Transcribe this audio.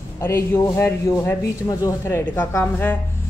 अरे यो है, यो है, बीच में जो है थ्रेड का काम है।